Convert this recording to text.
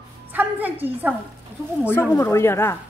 3cm 이상 소금 올려. 소금을 올려라.